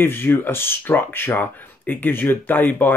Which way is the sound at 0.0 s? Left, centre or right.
Left.